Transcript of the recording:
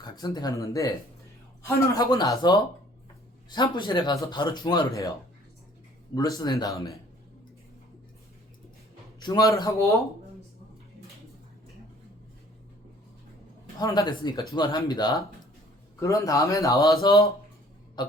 각 선택하는 건데, 환원을 하고 나서 샴푸실에 가서 바로 중화를 해요. 물로 씻어낸 다음에 중화를 하고, 환원 다 됐으니까 중화를 합니다. 그런 다음에 나와서.